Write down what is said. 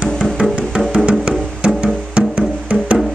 (no speech)